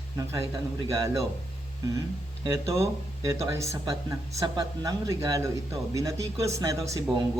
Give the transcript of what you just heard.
Ng kahit anong regalo. Ito ay sapat na. Sapat ng regalo ito. Binatikos na itong si Bong Go.